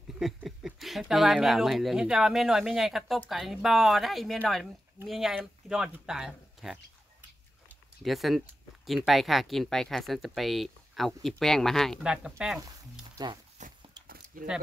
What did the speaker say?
เห็นแต่ว่าเมียลูก เห็นแต่ว่าเมียน้อยเมียใหญ่กระตบกัน บ่ได้ เมียน้อยเมียใหญ่กินฮอดจิตตาย ค่ะ เดี๋ยวฉันกินไปค่ะ กินไปค่ะ ฉันจะไปเอาอีแป้งมาให้ ดัดกับแป้ง จ้ะ กินแล้ว